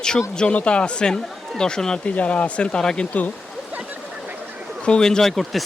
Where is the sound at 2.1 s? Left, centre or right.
Left.